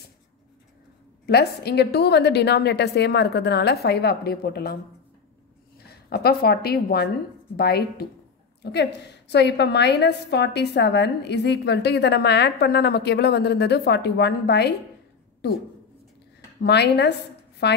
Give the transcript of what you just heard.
Plus இங்கே 2 வந்து denominator சேமாக இருக்கிறதுனால 5 அப்படியே போட்டலாம். அப்போ 41 by 2. Okay, so இப்போ minus 47 is equal to, இதை நம்ம ஆட் பண்ணால் நமக்கு எவ்வளோ வந்திருந்தது? 41 by 2 minus.